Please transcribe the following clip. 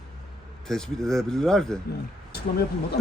Tespit edebilirlerdi. Yani açıklama yapılmadı.